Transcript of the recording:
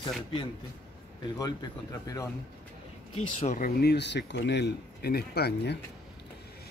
Se arrepiente del golpe contra Perón, quiso reunirse con él en España.